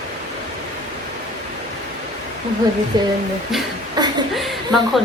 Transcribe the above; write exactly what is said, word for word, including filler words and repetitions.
มันเคยไปเจอเลย บางคน